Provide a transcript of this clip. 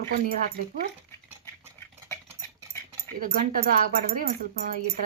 ನೋಡ್ಕೊಂಡು ನೀರು ಹಾಕಬೇಕು. ಇದು ಗಂಟದು ಆಗಬಾರ್ದ್ರಿ, ಒಂದು ಸ್ವಲ್ಪ ಈ ಥರ.